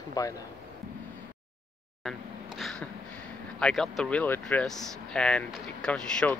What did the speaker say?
By now. And I got the real address, and it comes to show.